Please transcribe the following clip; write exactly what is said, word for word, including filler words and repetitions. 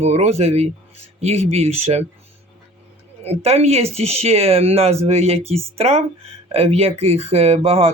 Розовій, їх більше. Там є ще назви якісь трав, е, в яких е, багато.